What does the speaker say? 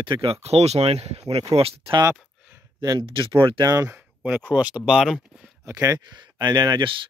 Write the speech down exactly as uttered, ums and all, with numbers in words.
I took a clothesline, went across the top, then just brought it down, went across the bottom, okay? And then I just